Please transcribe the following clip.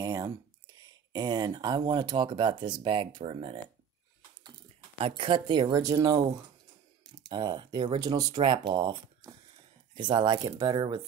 And I want to talk about this bag for a minute. I cut the original strap off because I like it better with